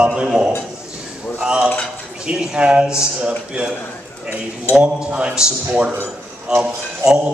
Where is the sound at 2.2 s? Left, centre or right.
Centre.